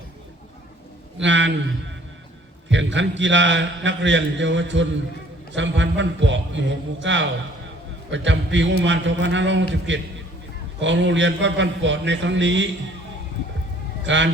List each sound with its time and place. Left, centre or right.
1.2 s a man's voice: right
2.6 s a man's voice: right
14.0 s speech: right